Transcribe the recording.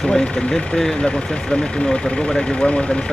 Superintendente, la confianza también que nos otorgó para que podamos organizar.